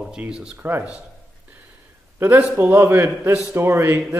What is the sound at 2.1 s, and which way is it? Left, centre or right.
A man's voice, right.